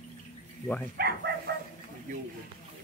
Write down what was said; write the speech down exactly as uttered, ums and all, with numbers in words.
Quá hay.